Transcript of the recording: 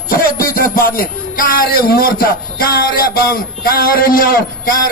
छेद विच्छेद पार्ने, कहाँ रे मोर्चा, कहाँ रे बाहुन, कहाँ रे नेवार, कहाँ।